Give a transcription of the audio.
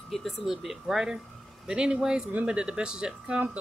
Get this a little bit brighter. But anyways, remember that the best is yet to come.